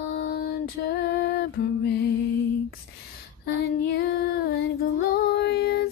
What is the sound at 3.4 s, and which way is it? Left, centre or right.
Female singing, left.